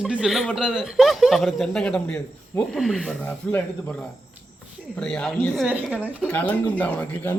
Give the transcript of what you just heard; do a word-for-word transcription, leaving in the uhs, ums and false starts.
செல்ல பண்றாத, அப்புறம் தெண்டை கட்ட முடியாது. ஓப்பன் பண்ணி போடுறா, ஃபுல்லாக எடுத்து போடுறா. அப்புறம் அவங்க கலங்கும்டா உனக்கு கண்.